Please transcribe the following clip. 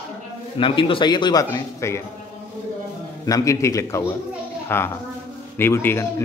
नमकीन तो सही है, कोई बात नहीं, सही है, नमकीन ठीक लिखा हुआ है। हाँ हाँ, नींबू ठीक है।